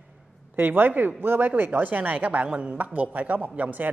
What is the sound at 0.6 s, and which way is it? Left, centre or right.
A woman's voice, right.